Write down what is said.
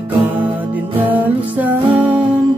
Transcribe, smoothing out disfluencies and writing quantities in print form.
Kadinalusan.